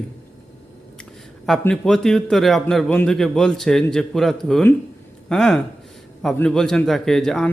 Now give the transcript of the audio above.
আপনি প্রতি উত্তরে আপনার বন্ধুকে বলছেন যে পুরাতন, হ্যাঁ, আপনি বলছেন তাকে যে।